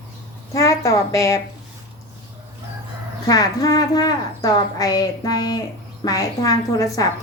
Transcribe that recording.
ถ้าตอบแบบ ค่ะ ถ้าตอบไอในหมายทางโทรศัพท์